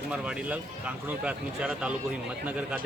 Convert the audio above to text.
કુમાર વાડીલાલ, કાંકણોલ પ્રાથમિક શાળા, તાલુકો હિંમતનગર ખાતે.